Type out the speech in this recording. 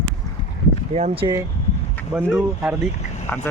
हे आमचे बंधू हार्दिक. आमचा.